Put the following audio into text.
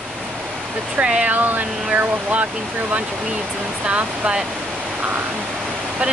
The trail, and we were walking through a bunch of weeds and stuff, but.